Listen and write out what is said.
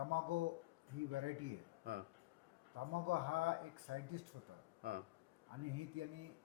तमागो ही variety आहे. तामागो हा एक सायंटिस्ट होता आणि ही त्यांनी.